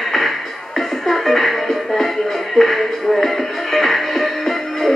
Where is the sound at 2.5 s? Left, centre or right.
Centre.